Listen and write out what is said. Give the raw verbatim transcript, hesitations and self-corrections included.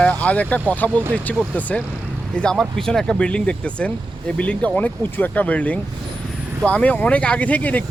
আজ একটা কথা বলতে ইচ্ছে করতেছে। এই যে আমার পিছনে একটা বিল্ডিং দেখতেছেন, এই বিল্ডিংটা অনেক উঁচু একটা বিল্ডিং। তো আমি অনেক আগে থেকেই।